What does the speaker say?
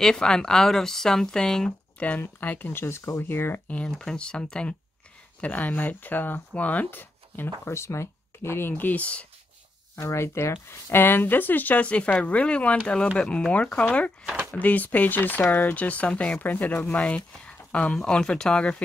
If I'm out of something, then I can just go here and print something that I might want. And of course, my Canadian geese are right there. And this is just if I really want a little bit more color. These pages are just something I printed of my own photography.